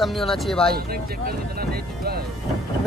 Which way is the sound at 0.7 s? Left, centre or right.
Right.